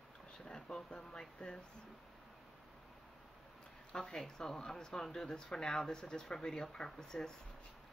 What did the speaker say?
Or should I have both of them like this? Okay, so I'm just going to do this for now. This is just for video purposes.